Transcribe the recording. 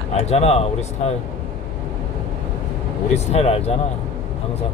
알잖아, 우리 스타일. 우리 스타일 알잖아. 항상.